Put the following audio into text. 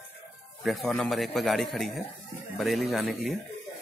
Platform number 1 पर गाड़ी खड़ी है बरेली जाने के लिए।